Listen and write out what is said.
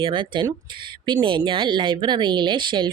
പിന്നെ ഞാൻ ലൈബ്രറിയിലെ.